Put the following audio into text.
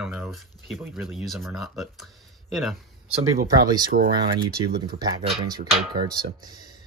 Don't know if people really use them or not, but, you know, some people probably scroll around on YouTube looking for pack openings for code cards, so.